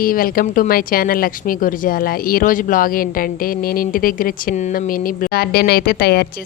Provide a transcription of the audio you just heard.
Welcome to my channel Lakshmi Gurajala. ఈరోజు blog ఏంటంటే, నేను ఇంటి దగ్గర చిన్న మినీ గార్డెన్ అయితే తయారు.